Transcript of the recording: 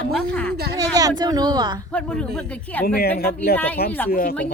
บ่ค่ะ แม่ย่านซุมหนูบ่ เพิ่นบ่ถึงเพิ่นก็เครียด บ่แม่นครับ แล้วแต่ความเชื่อของ